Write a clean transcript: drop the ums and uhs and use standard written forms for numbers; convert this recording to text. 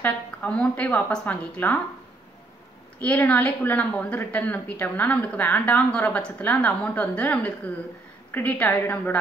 அமௌண்ட்டே வாபஸ் வாங்கிக்கலாம். 7 நாளைக்குள்ளே நம்ம வந்து ரிட்டர்ன் அனுப்பிட்டோம்னா நம்மளுக்கு வேண்டாங்கிற பட்சத்தில் அந்த அமௌண்ட் வந்து நம்மளுக்கு கிரெடிட் ஆகிடும் நம்மளோட.